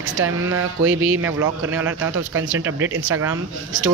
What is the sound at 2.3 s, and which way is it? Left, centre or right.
Speech, right.